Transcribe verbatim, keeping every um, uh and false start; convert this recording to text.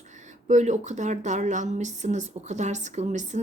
Böyle o kadar darlanmışsınız, o kadar sıkılmışsınız.